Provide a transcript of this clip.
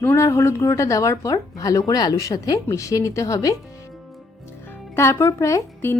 নুন আর হলুদ গুঁড়োটা দেওয়ার পর ভালো করে আলুর সাথে মিশিয়ে নিতে হবে। তারপর প্রায় 3